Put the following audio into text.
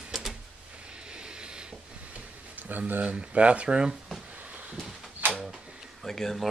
And then bathroom. So again,